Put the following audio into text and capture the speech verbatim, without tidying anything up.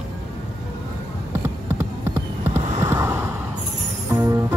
(no speech)